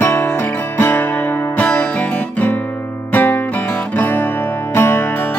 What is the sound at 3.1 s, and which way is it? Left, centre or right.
Music, left.